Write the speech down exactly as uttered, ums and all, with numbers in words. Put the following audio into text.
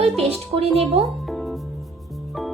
Paste করে নেব।